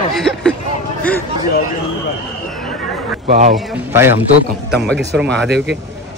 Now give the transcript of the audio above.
वाह भाई, हम तो त्र्यंबकेश्वर महादेव के।